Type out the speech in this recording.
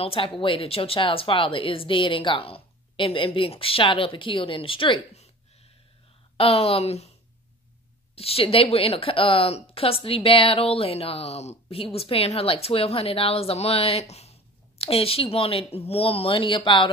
No type of way that your child's father is dead and gone and being shot up and killed in the street. They were in a custody battle, and he was paying her like $1,200 a month, and she wanted more money up out.